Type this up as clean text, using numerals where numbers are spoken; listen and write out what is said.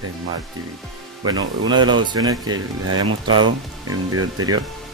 Smart TV. Bueno, una de las opciones que les había mostrado en un video anterior.